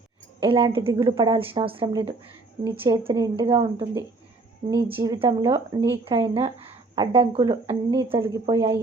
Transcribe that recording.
ఎలాంటి దిగులు పడాల్సిన అవసరం లేదు. నీ చేతి నిండుగా ఉంటుంది. నీ జీవితంలో నీకైనా అడ్డంకులు అన్నీ తొలగిపోయాయి.